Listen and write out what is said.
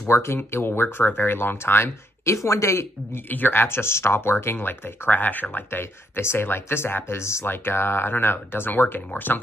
Working, it will work for a very long time. If one day your apps just stop working, like they crash or like they say like this app is like, I don't know, it doesn't work anymore, something.